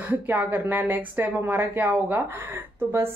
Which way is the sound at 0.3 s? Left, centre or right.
Right.